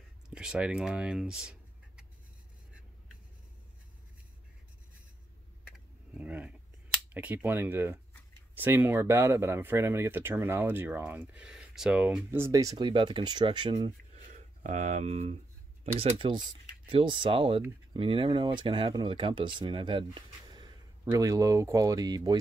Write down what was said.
Your sighting lines. All right. I keep wanting to say more about it, but I'm afraid I'm going to get the terminology wrong. So this is basically about the construction. Like I said, feels solid. I mean, you never know what's going to happen with a compass. I mean, I've had really low quality Boy